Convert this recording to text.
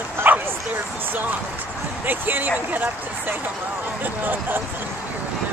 The puppies, they're zonked. They can't even get up to say hello. Oh no, both.